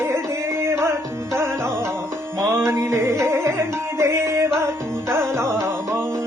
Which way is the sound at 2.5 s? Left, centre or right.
Right.